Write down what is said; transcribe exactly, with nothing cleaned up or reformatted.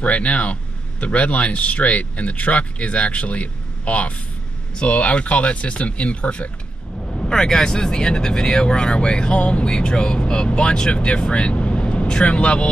Right now, the red line is straight and the truck is actually off. So I would call that system imperfect. All right guys, so this is the end of the video. We're on our way home. We drove a bunch of different trim levels.